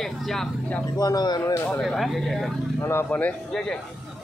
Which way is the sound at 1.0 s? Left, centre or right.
Left.